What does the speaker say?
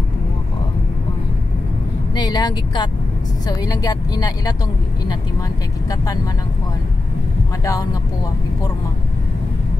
Puwa ko ano ay. Na ilang gikat. So ilang giat ina ila tong inatiman kay gikatan man ang kuan. Mga dahon nga puwa giporma.